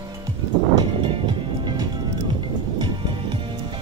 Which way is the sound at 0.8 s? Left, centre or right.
Right.